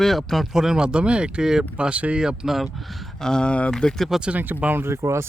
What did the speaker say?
আপনার ফোনের মাধ্যমে। একটি পাশেই আপনার দেখতে পাচ্ছেন একটি বাউন্ডারি করা আছে।